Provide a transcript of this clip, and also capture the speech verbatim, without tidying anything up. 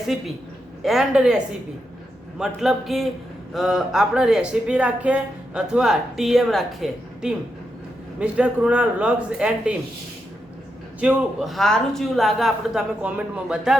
Recipe and recipe, મતલબ કે અ, આપણે રેસીપી રાખીએ અથવા ટીએમ રાખીએ, team Mister Krunal Vlogs and team. જેવું સારું ચેવું લાગે આપણે તમે કોમેન્ટમાં બતાવજો.